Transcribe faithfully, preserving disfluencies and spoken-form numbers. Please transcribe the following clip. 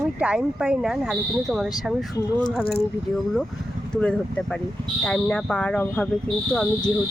আমি টাইম পাই না, নাহলে কিন্তু তোমাদের সামনে সুন্দরভাবে আমি ভিডিওগুলো তুলে ধরতে পারি। টাইম না পাওয়ার অভাবে কিন্তু আমি যেহেতু।